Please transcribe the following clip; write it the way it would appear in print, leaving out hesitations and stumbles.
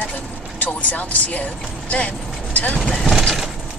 Towards Anzio, then turn left.